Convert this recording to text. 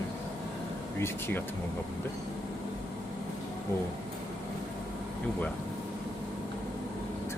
위스키 같은 건가 본데? 뭐 이거 뭐야?